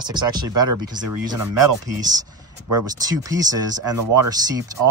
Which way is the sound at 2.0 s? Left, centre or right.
Centre.